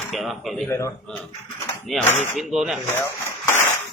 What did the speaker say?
แกะมาแกะดิ นี่เลยเนาะ เออเนี่ยมันมีปิ้นตัวเนี่ย แล้ว